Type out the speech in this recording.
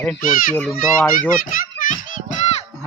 ટોળકીઓ લૂંટવા વાળી જોત.